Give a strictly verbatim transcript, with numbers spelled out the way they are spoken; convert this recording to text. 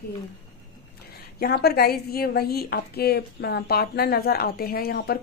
यहाँ पर गाइज ये वही आपके पार्टनर नजर आते हैं। यहाँ पर।